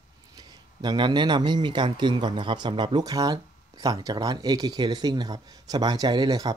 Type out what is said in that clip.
ดังนั้นแนะนำให้มีการกลึงก่อนนะครับสำหรับลูกค้าสั่งจากร้าน AKK Racing นะครับ สบายใจได้เลยครับ